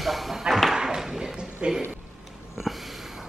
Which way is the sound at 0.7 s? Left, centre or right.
Centre.